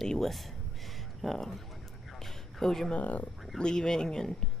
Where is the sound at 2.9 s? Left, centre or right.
Left.